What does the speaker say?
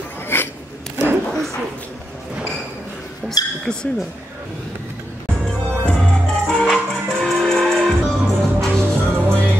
Casino.